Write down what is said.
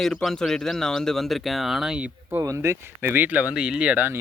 இருப்பான்னு சொல்லிட்டு தான் நான் வந்து வந்திருக்கேன். ஆனால் இப்போ வந்து இந்த வீட்டில் வந்து இல்லையாடா, நீ.